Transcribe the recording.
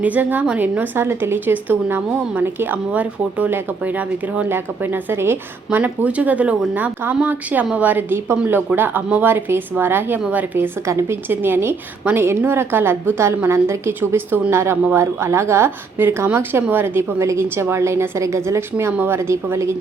నిజంగా మనం ఎన్నోసార్లు తెలియచేస్తూ ఉన్నాము, మనకి అమ్మవారి ఫోటో లేకపోయినా విగ్రహం లేకపోయినా సరే మన పూజ గదిలో ఉన్న కామాక్షి అమ్మవారి దీపంలో కూడా అమ్మవారి ఫేస్, వారాహి అమ్మవారి ఫేస్ కనిపించింది అని మనం ఎన్నో రకాల అద్భుతాలు మనందరికీ చూపిస్తూ ఉన్నారు అమ్మవారు. అలాగా మీరు కామాక్షి అమ్మవారి దీపం వెలిగించే వాళ్ళైనా సరే, గజలక్ష్మి అమ్మవారి దీపం వెలిగించే